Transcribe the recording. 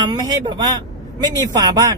ำไม่ให้แบบว่าไม่มีฝาบ้าน